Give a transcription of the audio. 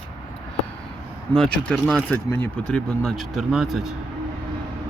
На 14 мені потрібен, на 14.